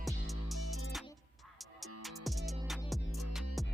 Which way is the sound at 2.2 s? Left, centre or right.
Centre.